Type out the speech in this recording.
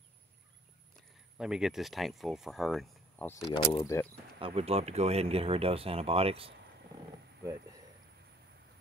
Let me get this tank full for her, and I'll see y'all a little bit. I would love to go ahead and get her a dose of antibiotics, but